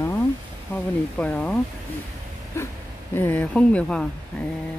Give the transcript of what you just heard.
화분이 이뻐요. 예, 홍매화. 예.